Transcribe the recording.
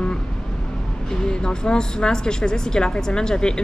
Et dans le fond, souvent, ce que je faisais, c'est que la fin de semaine, j'avais une